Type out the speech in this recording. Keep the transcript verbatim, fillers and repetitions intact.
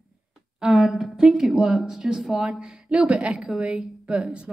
And I think it works just fine. A little bit echoey, but it's not.